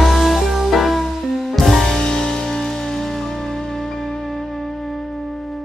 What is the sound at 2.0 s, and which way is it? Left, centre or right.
Music, left.